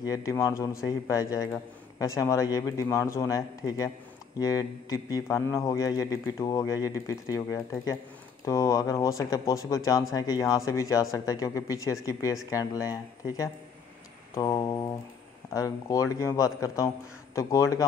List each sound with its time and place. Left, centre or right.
0.0 s a man's voice: centre